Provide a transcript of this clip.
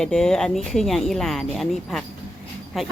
เด้อ อันนี้คือหยังอีหล่าเนี่ย อันนี้ผัก